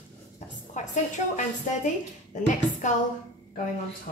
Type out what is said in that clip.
That's quite central and sturdy. The next skull going on top.